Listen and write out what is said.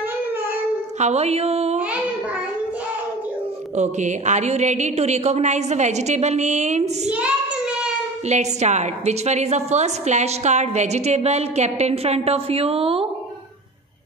Ma'am. How are you? I'm fine, thank you. Okay, are you ready to recognize the vegetable names? Yes, ma'am. Let's start. Which one is the first flashcard vegetable kept in front of you?